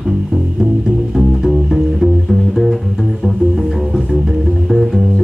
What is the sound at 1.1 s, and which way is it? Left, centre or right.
Music, centre.